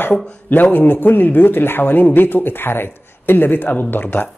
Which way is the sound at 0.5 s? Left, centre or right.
Left.